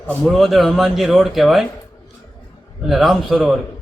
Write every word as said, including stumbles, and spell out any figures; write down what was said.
આ મૂળવદર હનુમાનજી રોડ કહેવાય અને રામ સરોવર.